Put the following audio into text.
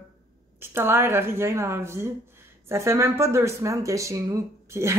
Qui tolère rien dans la vie. Ça fait même pas 2 semaines qu'elle est chez nous, puis.